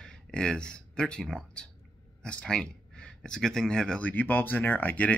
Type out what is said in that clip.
is 13 watts. That's tiny. It's a good thing to have LED bulbs in there. I get it.